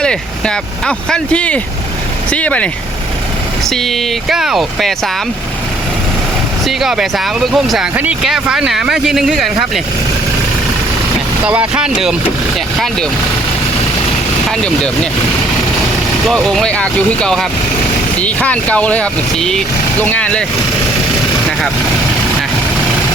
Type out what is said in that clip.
เลยนะครับ เอาขั้นที่ 4ไปนี่4983 4983มาเบิ่งโครงสร้างคันนี้แกะฟ้าหนามาทีหนึงคือกันครับนี่ แต่ว่าข้านเดิมเนี่ยข้านเดิม ข้านเดิมๆเนี่ย รอยองค์รอยอากอยู่คือเก่าครับ สีข้านเก่าเลยครับ สีโรงงานเลย นะครับ อ่ะ